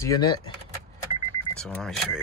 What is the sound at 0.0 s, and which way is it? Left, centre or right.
Speech, centre.